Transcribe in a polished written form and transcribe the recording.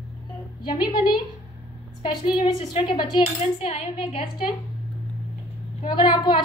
Yummy बने। Specially ये मेरे सिस्टर के बच्चे इंग्लैंड से आए हुए गेस्ट हैं। तो अगर आपको आज।